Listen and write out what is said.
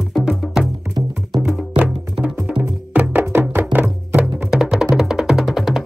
(no speech)